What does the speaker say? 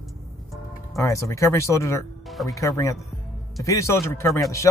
All right, so recovering soldiers are recovering at the defeated soldiers recovering at the shelter.